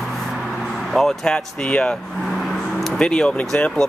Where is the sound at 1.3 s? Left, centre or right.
Centre.